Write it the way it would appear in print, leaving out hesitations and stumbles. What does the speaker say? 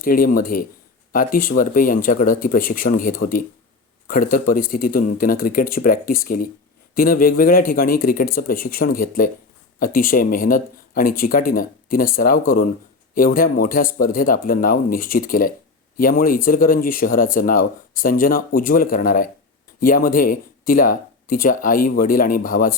स्टेडियममध्ये आतिश वरपे यांच्याकडं ती प्रशिक्षण घेत होती. खडतर परिस्थितीतून तिनं क्रिकेटची प्रॅक्टिस केली. तिनं वेगवेगळ्या ठिकाणी क्रिकेटचं प्रशिक्षण घेतलंय. अतिशय मेहनत आणि चिकाटीनं तिनं सराव करून एवढ्या मोठ्या स्पर्धेत आपलं नाव निश्चित केलंय. यामुळे इचलकरंजी शहराचं नाव संजना उज्ज्वल करणार आहे. यामध्ये तिला तिच्या आई, वडील आणि भावाचं.